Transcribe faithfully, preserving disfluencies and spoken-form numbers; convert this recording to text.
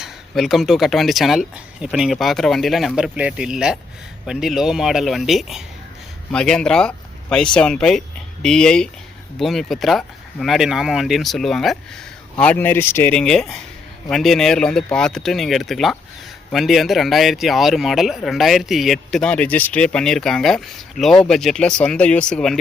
Welcome to Kattavandi channel. இப்போ நீங்கள் பார்க்குற வண்டியில் நம்பர் பிளேட் இல்லை. வண்டி லோ மாடல் வண்டி. Mahindra five seven five D I Bhoomiputra, முன்னாடி நாம வண்டின்னு சொல்லுவாங்க. Ordinary steering. வண்டியை நேரில் வந்து பார்த்துட்டு நீங்கள் எடுத்துக்கலாம். வண்டி வந்து ரெண்டாயிரத்தி ஆறு மாடல், ரெண்டாயிரத்தி எட்டு தான் ரிஜிஸ்டரே பண்ணியிருக்காங்க. லோ பட்ஜெட்டில் சொந்த யூஸுக்கு வண்டி.